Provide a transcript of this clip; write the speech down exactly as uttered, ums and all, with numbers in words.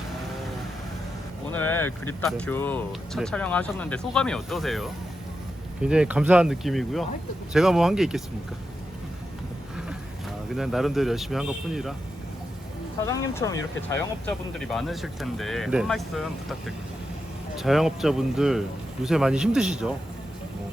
오늘 그립 다큐 첫 네. 촬영하셨는데 소감이 어떠세요? 굉장히 감사한 느낌이고요. 제가 뭐 한 게 있겠습니까? 아, 그냥 나름대로 열심히 한 것뿐이라. 사장님처럼 이렇게 자영업자분들이 많으실 텐데 네. 한 말씀 부탁드립니다. 자영업자분들 요새 많이 힘드시죠? 뭐.